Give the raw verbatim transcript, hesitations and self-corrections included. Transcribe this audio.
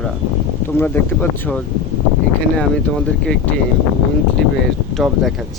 তোমরা দেখতে পাচ্ছ, এখানে আমি তোমাদেরকে একটি মিন্ট লিভের টব দেখাচ্ছি।